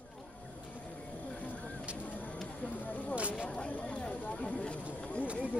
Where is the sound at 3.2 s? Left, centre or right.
Right.